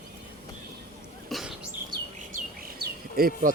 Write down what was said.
এই।